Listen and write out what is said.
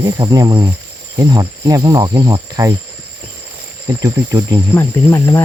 นี่ครับเนี่ยมึงเห็นหอดแนมข้างนอกเห็นหอดไข่ เป็นจุดเป็นจุดอยู่ครับ มันเป็นมันมา